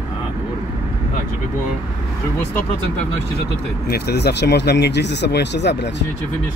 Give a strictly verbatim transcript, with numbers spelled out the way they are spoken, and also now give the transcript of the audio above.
A, kurwa. Tak, żeby było, żeby było sto procent pewności, że to ty. Nie, wtedy zawsze można mnie gdzieś ze sobą jeszcze zabrać. Później cię wymieszamy.